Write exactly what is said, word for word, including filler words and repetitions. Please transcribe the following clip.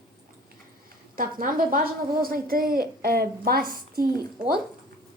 Так, нам би бажано було знайти е, бастіон.